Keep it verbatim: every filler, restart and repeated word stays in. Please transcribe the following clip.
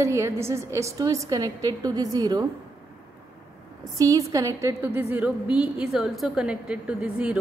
Here this is S two is connected to the zero, C is connected to the zero, B is also connected to the zero.